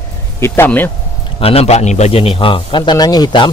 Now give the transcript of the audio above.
Hitam ya. Nampak ni baja ni. Kan tanahnya hitam.